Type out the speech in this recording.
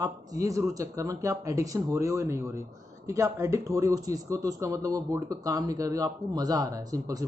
आप ये ज़रूर चेक करना कि आप एडिक्शन हो रहे हो या नहीं हो रहे हो, क्योंकि आप एडिक्ट हो रहे हो उस चीज़ को तो उसका मतलब वो बॉडी पे काम नहीं कर रही हो, आपको मज़ा आ रहा है, सिंपल सी।